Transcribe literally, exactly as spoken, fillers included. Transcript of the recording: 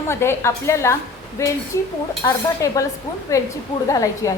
मध्ये आपल्याला वेलची पूड अर्धा टेबलस्पून वेलची पूड घालायची आहे.